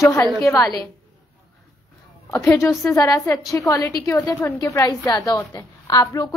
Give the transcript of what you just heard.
जो हल्के वाले, और फिर जो उससे ज़रा से अच्छे क्वालिटी के होते हैं फिर उनके प्राइस ज़्यादा होते हैं। आप लोगों को।